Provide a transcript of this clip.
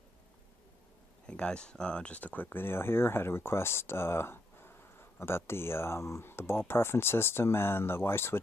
Hey guys, just a quick video here. Had a request about the ball preference system and the Y switch.